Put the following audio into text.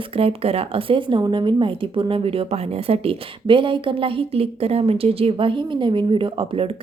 Subscribe करा. असेच नवनवीन माहितीपूर्ण व्हिडिओ पाहण्यासाठी बेल आयकनलाही क्लिक करा, म्हणजे जेव्हाही मी नवीन व्हिडिओ अपलोड.